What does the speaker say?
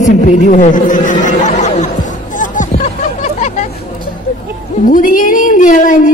Simpi diu he. Good evening, dear.